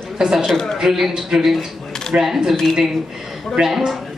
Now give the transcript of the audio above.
For such a brilliant, brilliant brand, the leading brand.